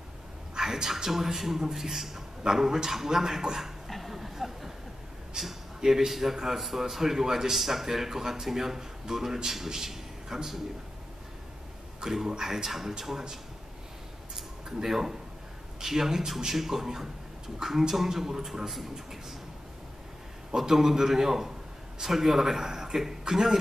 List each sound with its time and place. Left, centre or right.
0.6 s a man's voice: centre
3.9 s a sound: centre
5.4 s a man's voice: centre
12.0 s a man's voice: centre
14.3 s a sound: centre
15.8 s a man's voice: centre
20.5 s a man's voice: centre